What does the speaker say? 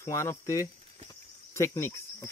One of the techniques of